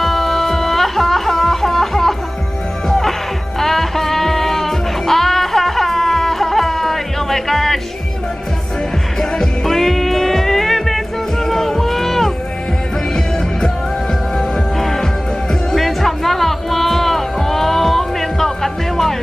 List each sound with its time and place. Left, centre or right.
0.0 s music: centre
9.2 s music: left
9.7 s music: centre
14.8 s music: centre